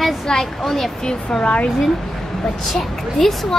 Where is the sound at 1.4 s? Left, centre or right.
Left.